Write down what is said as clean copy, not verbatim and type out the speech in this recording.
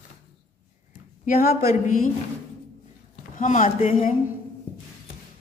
यहाँ पर भी हम आते हैं।